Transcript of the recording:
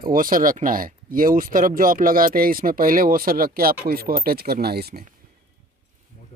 Washer रखना है। ये उस तरफ जो आप लगाते हैं इसमें पहले वॉशर रख के आपको इसको अटैच करना है इसमें।